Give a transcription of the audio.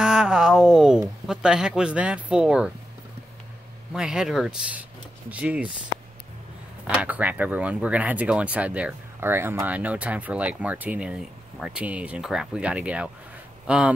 Ow! What the heck was that for? My head hurts. Jeez. Ah, crap, everyone. We're gonna have to go inside there. Alright, no time for, like, martinis and crap. We gotta get out.